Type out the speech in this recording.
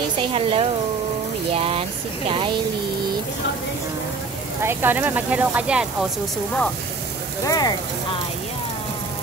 Say hello. Yan, si Kylie. Ikaw naman, mag-hello ka dyan. O, susubo. Girl. Ayan.